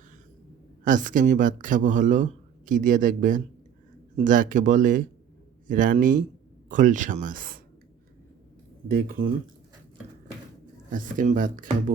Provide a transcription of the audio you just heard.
আজকে আমি ভাত খাবো হলো কি দিয়ে দেখবেন, যাকে বলে রানী খোলসা মাছ। দেখুন, আজকে আমি ভাত খাবো।